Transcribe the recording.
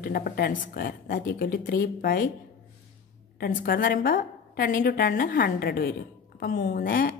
അപ്പോൾ 10 square, that equal to 3 pi 10 square എന്ന് പറയുമ്പോൾ 10 into 10 100 വരും. അപ്പോൾ മൂന്ന്.